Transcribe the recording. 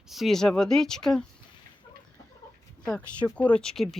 Свіжа водичка. Так що курочки.